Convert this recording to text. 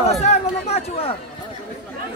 Hacerlo nomás, chuga.